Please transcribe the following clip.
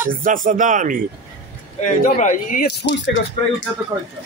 Z zasadami. Dobra, jest chuj z tego sprayu, to do końca.